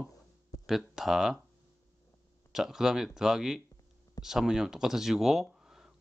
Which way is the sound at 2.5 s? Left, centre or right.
Centre.